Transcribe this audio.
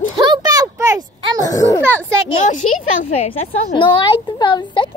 Who fell first? Emma, who fell second? No, she fell first. I saw her. No, I fell second.